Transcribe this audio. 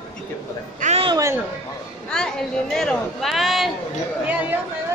Ah, bueno. Ah, el dinero. Bye. Y adiós, bye.